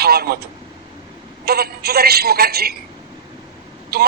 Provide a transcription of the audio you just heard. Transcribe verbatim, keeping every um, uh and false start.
খাওয়ার মতো। দাদা চুদারিশ মুখার্জি।